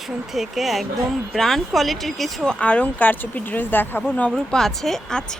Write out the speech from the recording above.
থেকে একদম ব্র্যান্ড কোয়ালিটির কিছু আড়ং কারচুপি ড্রেস দেখাবো। নবরূপা আছে। আজকে।